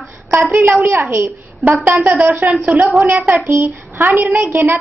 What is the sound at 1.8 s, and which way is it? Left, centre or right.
Speech, right.